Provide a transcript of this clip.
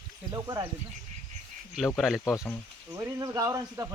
ते लवकर आले ना. लवकर आलेत पावसामुळे. ओरिजिनल गावरान सीताफळ.